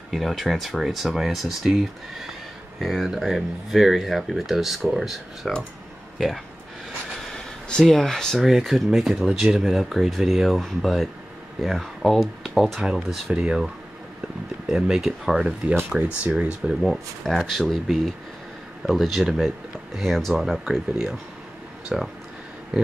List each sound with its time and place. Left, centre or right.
0.1 s speech: centre
7.2 s a sound: centre
7.8 s speech: centre
8.4 s speech: centre
14.7 s speech: centre
16.8 s speech: centre